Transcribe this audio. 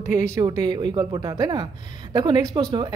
হেসে ওঠে ওই গল্পটা, তাই না? দেখো নেক্সট প্রশ্ন।